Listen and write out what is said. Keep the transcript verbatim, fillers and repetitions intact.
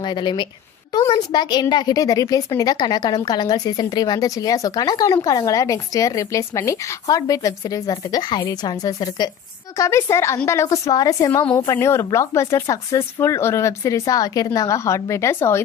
இதுலையுமே. Two months back end ஆகிட்டு இதை ரீப்ளேஸ் பண்ணி தான் கனா காணும் காலங்கள் சீசன் த்ரீ வந்துச்சு இல்லையா? ஸோ கனா காணும் காலங்களை next year replace பண்ணி heart beat web series வரதுக்கு ஹைலி சான்சஸ் இருக்கு. ஸோ கபீர் சார் அந்த அளவுக்கு சுவாரஸ்யமாக மூவ் பண்ணி ஒரு பிளாக் பஸ்டர் சக்ஸஸ்ஃபுல் ஒரு வெப் சீரிஸாக ஆக்கியிருந்தாங்க ஹார்ட் பீட்டை. ஸோ.